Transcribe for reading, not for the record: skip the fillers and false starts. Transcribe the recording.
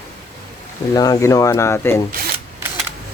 Yun lang ang ginawa natin.